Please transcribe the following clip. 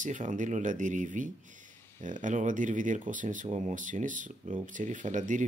فغندير له la dérivée. Alors la dérivée ديال cosinus هو moins sinus، وبالتالي ف la dérivée.